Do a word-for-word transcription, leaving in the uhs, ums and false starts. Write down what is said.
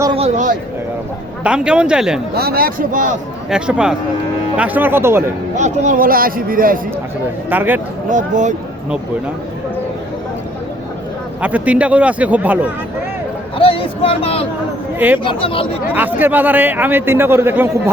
ভাই। দাম কেমন চাইলেন? দাম একশো পাঁচ। একশো পাঁচ। কাস্টমার কত বলে? কাস্টমার বলে আশি বিরাশি। টার্গেট? নব্বই। নব্বই না? আপনি তিনটা গরু আজকে খুব ভালো। আরে স্কোয়ার মাল। এ আজকের বাজারে আমি তিনটা গরু দেখলাম খুব।